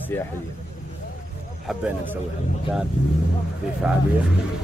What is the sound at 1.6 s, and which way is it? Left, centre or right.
Speech, centre.